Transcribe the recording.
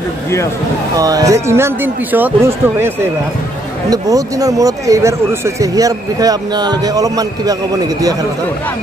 দিয়ে আছে। যে ইমান দিন পিছত উৰুচটো হৈ আছে এইবাৰ, কিন্তু বহুত দিনৰ মূৰত এইবাৰ উৰুচ হৈছে, ইয়াৰ বিষয়ে আপোনালোকে অলপমান কিবা ক'ব নেকি দুই এষাৰ কথা?